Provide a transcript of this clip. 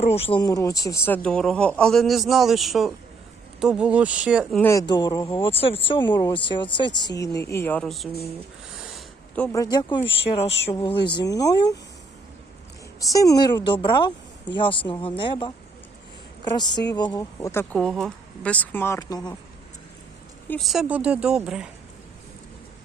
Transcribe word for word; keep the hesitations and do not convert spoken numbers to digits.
Прошлому році все дорого, але не знали, що то було ще недорого. Оце в цьому році, оце ціни, і я розумію. Добре, дякую ще раз, що були зі мною. Всім миру, добра, ясного неба, красивого, отакого, безхмарного. І все буде добре.